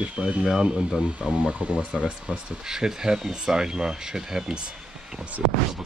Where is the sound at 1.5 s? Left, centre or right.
Right.